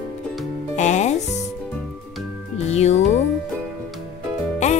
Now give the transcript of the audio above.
S U.